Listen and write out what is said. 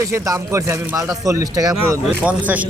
সে দাম করছে, আমি মালটা 40 টাকা পর্যন্ত। 50।